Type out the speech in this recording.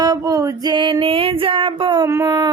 বুঝে নে যাব।